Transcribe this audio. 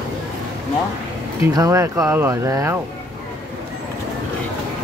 เนาะ กินครั้งแรกก็อร่อยแล้ว